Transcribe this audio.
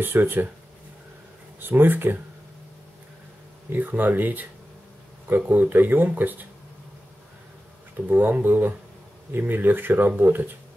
Несете смывки, их налить в какую-то емкость, чтобы вам было ими легче работать.